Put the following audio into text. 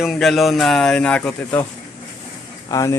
Yung galon na inakot ito. Ani.